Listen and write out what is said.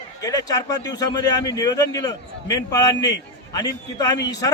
गेल्या 4-5 दिवसामध्ये आम्ही निवेदन दिलं मेंढपाळांनी आणि तिथं आम्ही इशारा.